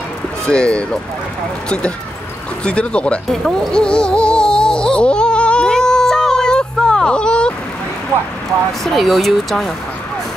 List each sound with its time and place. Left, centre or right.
0.5 s speech: centre
2.6 s speech: centre
3.3 s music: centre
8.8 s speech: centre